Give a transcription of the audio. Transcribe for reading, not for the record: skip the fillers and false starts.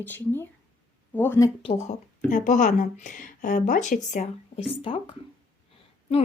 Чи ні? Вогник плохо, погано бачиться, ось так. Ну,